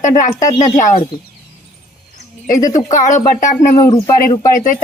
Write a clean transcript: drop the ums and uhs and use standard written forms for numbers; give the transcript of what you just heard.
તને રાખતા જ નથી આવડતું. એક તો તું કાળો બટાક ને મેં રૂપારી રૂપારી તોય.